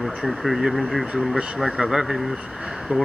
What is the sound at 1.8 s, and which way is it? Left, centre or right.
Speech, right.